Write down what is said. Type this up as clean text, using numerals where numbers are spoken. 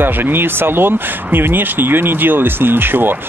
Ни салон, ни внешне ее не делали с ней ничего.